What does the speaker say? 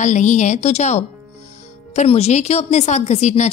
नहीं है तो जाओ, पर मुझे क्यों अपने साथ घसीटना?